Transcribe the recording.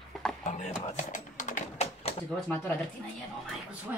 Će doći matora drtina jebo majku svoju.